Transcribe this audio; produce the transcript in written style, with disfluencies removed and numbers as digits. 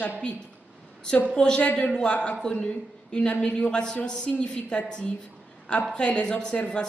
Chapitre, ce projet de loi a connu une amélioration significative après les observations.